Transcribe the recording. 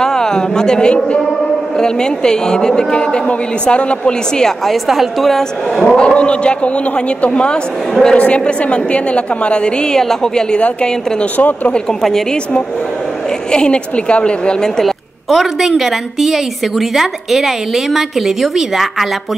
Más de 20 realmente, y desde que desmovilizaron la policía a estas alturas, algunos ya con unos añitos más, pero siempre se mantiene la camaradería, la jovialidad que hay entre nosotros, el compañerismo. Es inexplicable realmente. Orden, garantía y seguridad era el lema que le dio vida a la policía.